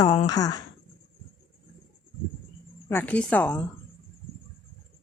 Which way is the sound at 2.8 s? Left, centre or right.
Centre.